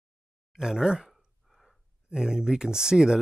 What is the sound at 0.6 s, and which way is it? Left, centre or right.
Speech, centre.